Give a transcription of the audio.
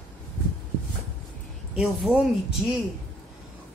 Eu vou medir.